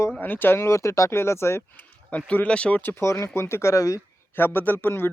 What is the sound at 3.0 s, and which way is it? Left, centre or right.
Speech, left.